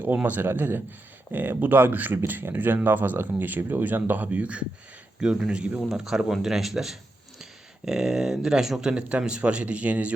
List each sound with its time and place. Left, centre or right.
0.0 s speech: right
5.2 s speech: centre
5.8 s speech: centre
8.9 s speech: right